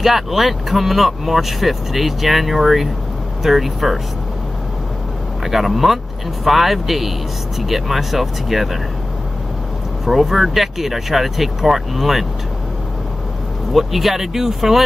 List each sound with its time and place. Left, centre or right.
0.0 s speech: centre
5.4 s speech: centre
10.0 s speech: centre
13.7 s speech: centre